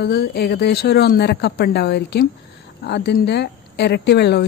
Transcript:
അത് ഏകദേശം ഒരു 1.5 കപ്പ് ഉണ്ടാവുമായിരിക്കും. അതിന്റെ ഇരട്ടി വെള്ളം.